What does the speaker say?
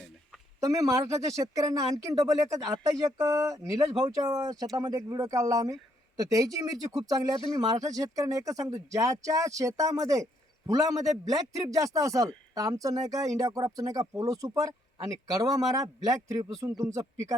तर मी महाराष्ट्राच्या शेतकऱ्यांना आणखीन डबल एकच, आताच एक निलेश भाऊच्या शेतामध्ये एक व्हिडिओ काढला आम्ही, तर त्याची मिरची खूप चांगली आहे. तर मी महाराष्ट्राच्या शेतकऱ्यांना एकच सांगतो, ज्याच्या शेतामध्ये फुलामध्ये ब्लॅक थ्रिप जास्त असेल तर आमचं नाही का इंडिया क्रॉपचं नाही का पोलो सुपर आणि कडवा मारा, ब्लॅक थ्रिप पासून तुमचं पिका.